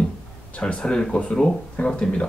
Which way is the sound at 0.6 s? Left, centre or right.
Left.